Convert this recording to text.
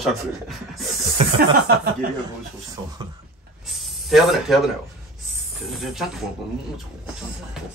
シャンク。ゲリがゴールショーシャンク。手危ない、手危ないよ。ちゃんとこう、もうちょっとちゃんとこう。